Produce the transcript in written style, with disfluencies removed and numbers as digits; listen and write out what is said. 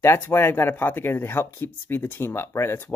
That's why I've got Apothecary to help keep speed the team up, right? That's